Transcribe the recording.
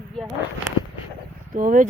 ગયા છે. તો હવે.